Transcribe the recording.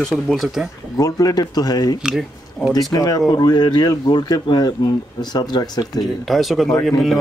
बोल सकते हैं। गोल्ड प्लेटेड तो है ही जी, और दिखने में आपको रियल गोल्ड के साथ रख सकते हैं। 250 के अंदर ये मिलने।